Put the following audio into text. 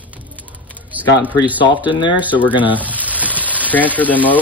It's gotten pretty soft in there, so we're gonna transfer them over.